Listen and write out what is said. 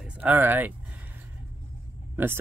All right. Mr.